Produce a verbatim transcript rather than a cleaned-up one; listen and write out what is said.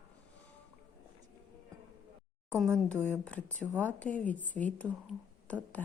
Рекомендую працювати від світлого до темного.